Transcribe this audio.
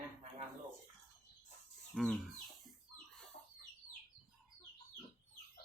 นางงามโลก